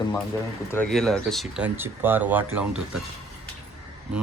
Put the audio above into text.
मांजर आणि कुत्रा गेला का शिटांची पार वाट लावून ठेवतात.